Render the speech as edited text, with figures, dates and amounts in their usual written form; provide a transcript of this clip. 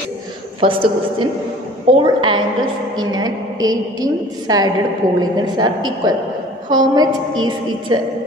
First question, all angles in an 18-sided polygons are equal. How much is each?